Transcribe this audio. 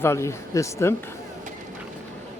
Wali występ.